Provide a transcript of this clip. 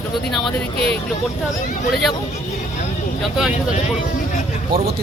যতদিন আমাদেরকে এগুলো করতে হবে করে যাব, যত আসবে তত করবো। পরবর্তী।